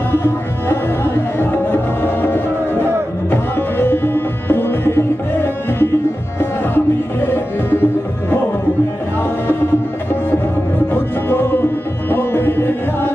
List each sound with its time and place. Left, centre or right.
0.1 s music: left
10.9 s music: left